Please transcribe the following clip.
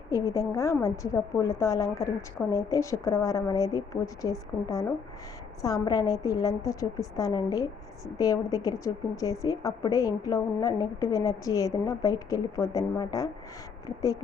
ఈ విధంగా మంచిగా పూలతో అలంకరించుకొని అయితే శుక్రవారం అనేది పూజ చేసుకుంటాను. సాంబ్రాణి అయితే ఇల్లంతా చూపిస్తానండి. దేవుడి దగ్గర చూపించేసి అప్పుడే ఇంట్లో ఉన్న నెగిటివ్ ఎనర్జీ ఏదన్నా బయటికి వెళ్ళిపోద్ది అనమాట. ప్రత్యేక.